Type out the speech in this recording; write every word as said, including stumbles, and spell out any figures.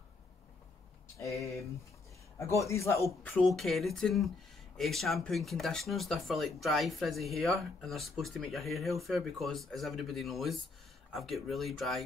Um, I got these little Pro Keratin uh, shampoo and conditioners. They're for like dry frizzy hair, and they're supposed to make your hair healthier because, as everybody knows, I've got really dry,